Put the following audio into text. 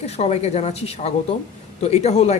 সবাইকে জানাচ্ছি স্বাগতম। তো এটা হলো।